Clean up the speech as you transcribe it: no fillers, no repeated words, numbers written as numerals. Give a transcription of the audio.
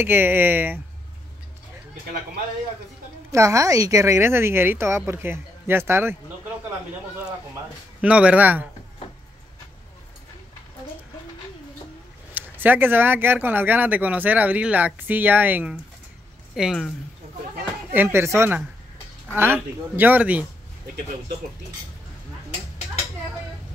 Que la comadre diga que sí también. Ajá, y que regrese ligerito, va, porque ya es tarde. No creo que la miremos hoy a la comadre. No, ¿verdad? O sea que se van a quedar con las ganas de conocer a Abril así ya en persona. Ah, Jordi. El que preguntó por ti.